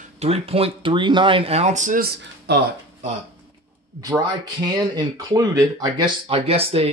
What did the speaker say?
3.39 ounces, dry can included. I guess they